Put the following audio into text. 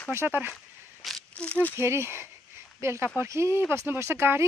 पर्छ, तर फेरि बेलुका पर्खिबस्नुपर्छ गाडी।